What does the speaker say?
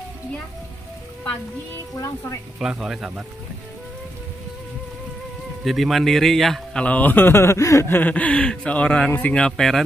Iya, pagi pulang sore. Pulang sore sahabat. Jadi mandiri ya kalau seorang single parent.